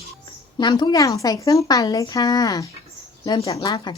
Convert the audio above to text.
นำทุกอย่างใส่เครื่องปั่นเลยค่ะ เริ่มจากรากผัก